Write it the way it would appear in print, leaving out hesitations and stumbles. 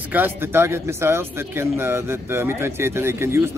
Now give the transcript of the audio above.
Discuss the target missiles that Mi-28NE can use.